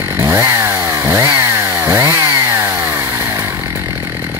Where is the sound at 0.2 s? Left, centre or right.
Right.